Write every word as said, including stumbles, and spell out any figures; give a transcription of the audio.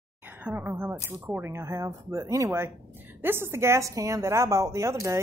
I don't know how much recording I have, but anyway, this is the gas can that I bought the other day.